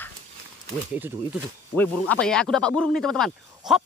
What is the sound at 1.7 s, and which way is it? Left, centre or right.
Speech, centre.